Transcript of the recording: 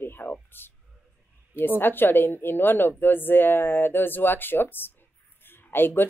Helped. Yes, actually, in one of those workshops, I got